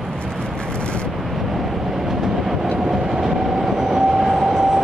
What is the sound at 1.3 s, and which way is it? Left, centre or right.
Vehicle, centre.